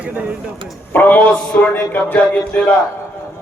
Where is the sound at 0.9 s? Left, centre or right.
Left.